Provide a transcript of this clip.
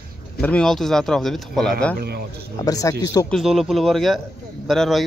1600 atrofida bitib qoladi. 1600. Bir 800-900 dollar puli borga biror oyga.